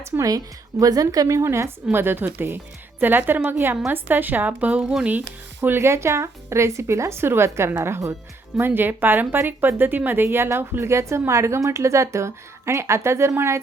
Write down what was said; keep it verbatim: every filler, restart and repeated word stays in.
त्याचमुळे वजन कमी होण्यास मदत होते. चला तर मग ह्या मस्त अशा बहुगुणी हुलग्याच्या रेसिपीला सुरुवात करणार आहोत. म्हणजे पारंपरिक पद्धतीमध्ये याला हुलग्याचं माडगं म्हटलं जातं आणि आता जर म्हणायचं.